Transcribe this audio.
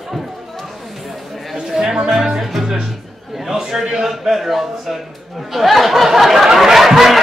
Mr. Cameraman, get in position. Y'all sure do look better all of a sudden.